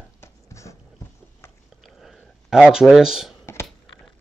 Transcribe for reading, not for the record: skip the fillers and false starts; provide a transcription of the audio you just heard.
Alex Reyes.